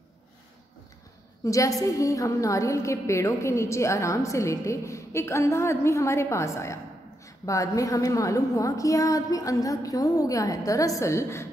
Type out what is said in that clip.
जैसे ही हम नारियल के पेड़ों के नीचे आराम से लेटे, एक अंधा आदमी हमारे पास आया। बाद में हमें मालूम हुआ कि यह आदमी अंधा क्यों हो गया है। दरअसल।